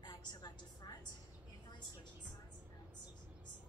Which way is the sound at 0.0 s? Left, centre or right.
Left.